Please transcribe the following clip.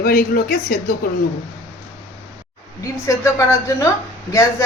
এবার এগুলোকে সেদ্ধ করে নেব। ডিম সেদ্ধ করার জন্য গ্যাস।